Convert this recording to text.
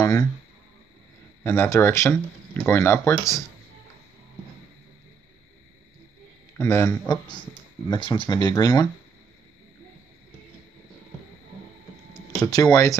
In that direction, going upwards. And then, oops, next one's going to be a green one. So two whites.